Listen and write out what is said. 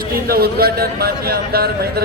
कुस्तीचं उद्घाटन माननीय आमदार महेंद्र.